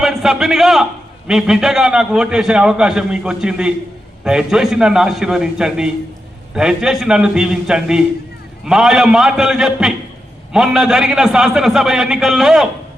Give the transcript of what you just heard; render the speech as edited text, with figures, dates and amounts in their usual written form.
సభ్యునిగా మీ బిడ్డగా నాకు ఓటేసే అవకాశం మీకు వచ్చింది. దయచేసి నన్ను ఆశీర్వదించండి, దయచేసి నన్ను దీవించండి. మాయ మాటలు చెప్పి మొన్న జరిగిన శాసనసభ ఎన్నికల్లో